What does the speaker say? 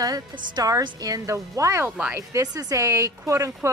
Stars in the Wildlife. This is a quote-unquote